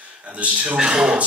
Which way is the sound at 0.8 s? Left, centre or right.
Right.